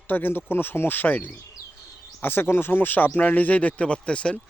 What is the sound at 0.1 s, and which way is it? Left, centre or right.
Speech, left.